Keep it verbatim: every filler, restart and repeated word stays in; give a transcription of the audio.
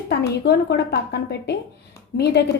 తన ఈగోను కూడా పక్కన పెట్టి మీ దగ్గర.